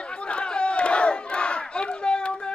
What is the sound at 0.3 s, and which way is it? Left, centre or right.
Battle cry, left.